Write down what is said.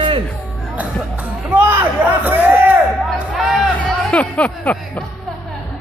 Come on, you're halfway there!